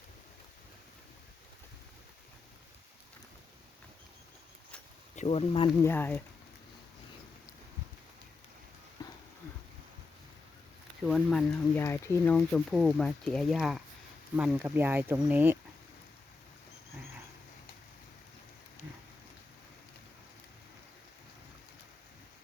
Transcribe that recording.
สวนมันยาย สวนมันของยายที่น้องชมพู่มาเสียหญ้า มันกับยายตรงนี้